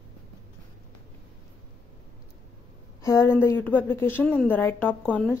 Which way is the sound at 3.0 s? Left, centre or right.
Centre.